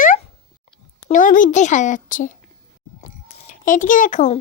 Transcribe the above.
নৈবেদ্য সাজাচ্ছে। এদিকে দেখো।